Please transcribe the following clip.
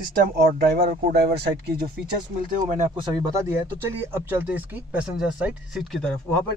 System और driver और को ड्राइवर साइड की जो फीचर्स मिलते हैं वो मैंने आपको सभी बता दिया है। तो चलिए अब चलते हैं इसकी passenger side seat की तरफ, वहाँ पर।